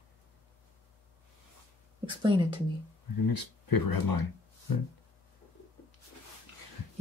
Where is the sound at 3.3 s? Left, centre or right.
Left.